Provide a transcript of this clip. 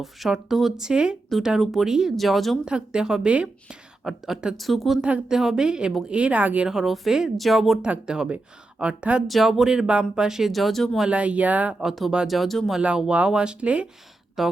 শর্ত হচ্ছে দুটার উপরই জজম থাকতে হবে, অর্থাৎ সুকুন থাকতে হবে এবং এর আগের হরফে জবর থাকতে হবে, অর্থাৎ জবরের বাম পাশে জজমওয়ালা ইয়া অথবা জজমওয়ালা ওয়াও আসলে।